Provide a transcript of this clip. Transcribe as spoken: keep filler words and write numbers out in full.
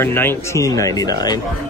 nineteen ninety-nine.